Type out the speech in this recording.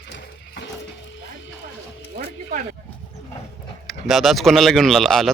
दादा, आज कोणाला घेऊन आलात?